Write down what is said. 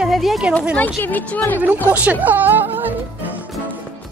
Es de día y que no es de noche. Ay, qué bicho. Ay, viene un coche. Ay.